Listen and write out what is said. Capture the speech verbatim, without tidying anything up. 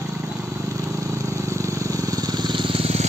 (no speech)